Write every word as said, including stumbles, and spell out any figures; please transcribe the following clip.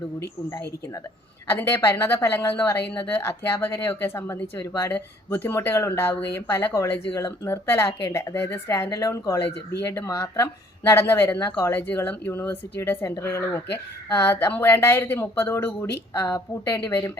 കൂടി ഉണ്ടായിരിക്കുന്നത്. അതിന്റെ പരിണത ഫലങ്ങൾ എന്ന് പറയുന്നത് അധ്യാപകരെയൊക്കെ സംബന്ധിച്ച് ഒരുപാട് ബുദ്ധിമുട്ടുകൾ ഉണ്ടാവുകയും പല കോളേജുകളും നിർത്തലാക്കേണ്ട, അതായത് stand alone college, B Ed മാത്രം നടന്നു വരുന്ന കോളേജുകളും യൂണിവേഴ്സിറ്റിയുടെ സെൻറ്ററുകളും ഒക്കെ രണ്ടായിരത്തി മുപ്പതോടുകൂടി പൂട്ടേണ്ടി വരും.